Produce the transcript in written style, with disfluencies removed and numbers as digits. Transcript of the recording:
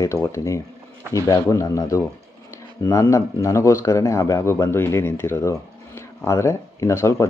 ತೊಗೋತೀನಿ. ಈ ಬ್ಯಾಗು ನನ್ನದು, ನನಗೋಸ್ಕರನೇ ಆ ಬ್ಯಾಗು ಬಂದು ಇಲ್ಲಿ ನಿಂತಿರೋದು. ಆದರೆ ಇನ್ನು ಸ್ವಲ್ಪ.